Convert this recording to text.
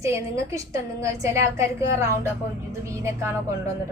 ചെയ്യാം, നിങ്ങൾക്ക് ഇഷ്ടം. നിങ്ങൾ ചില ആൾക്കാർക്ക് റൗണ്ട്, അപ്പോൾ ഇത് വീനക്കാണോ കൊണ്ടുവന്നിട്ട്.